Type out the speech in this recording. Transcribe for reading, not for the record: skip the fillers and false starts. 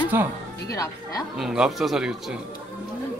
랍스타. 이게 랍스타야? 응, 랍스타 살이겠지.